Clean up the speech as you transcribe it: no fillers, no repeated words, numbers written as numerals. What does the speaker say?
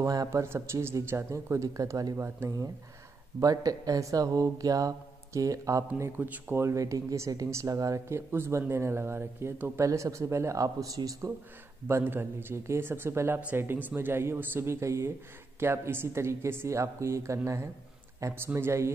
वहाँ पर सब चीज़ दिख जाती है, कोई दिक्कत वाली बात नहीं है। बट ऐसा हो गया कि आपने कुछ कॉल वेटिंग की सेटिंग्स लगा रखी है, उस बंदे ने लगा रखी है, तो सबसे पहले आप उस चीज़ को बंद कर लीजिए। कि सबसे पहले आप सेटिंग्स में जाइए, उससे भी कहिए कि आप इसी तरीके से आपको ये करना है, ऐप्स में जाइए।